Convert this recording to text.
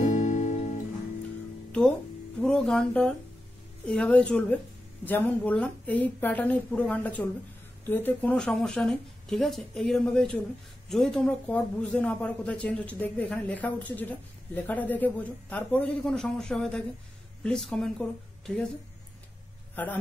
তো পুরো গানটা এইভাবেই চলবে, যেমন বললাম এই প্যাটার্নে পুরো গানটা চলবে, তো এতে কোনো সমস্যা নেই, ঠিক আছে? এইরকমভাবেই চলবে। যদি তোমরা কর্ড বুঝতে না পারো কোথায় চেঞ্জ হচ্ছে, দেখবে এখানে লেখা উঠছে, যেটা লেখাটা দেখে বোঝো। তারপরে যদি কোনো সমস্যা হয়ে থাকে প্লিজ কমেন্ট করো, ঠিক আছে? আর আমি